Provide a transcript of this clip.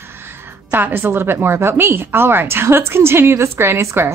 That is a little bit more about me. All right, let's continue this granny square.